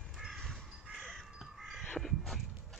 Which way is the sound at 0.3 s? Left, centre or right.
Centre.